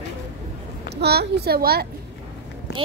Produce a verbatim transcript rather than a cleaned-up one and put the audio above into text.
Huh? You said what?